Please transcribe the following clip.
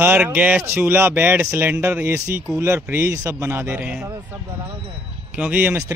हर gas, चूल्हा, bed, cylinder, AC, cooler, fridge सब बना दे रहे हैं, क्योंकि ये मिस्त्री।